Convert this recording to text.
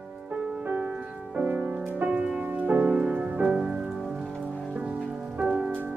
(no speech)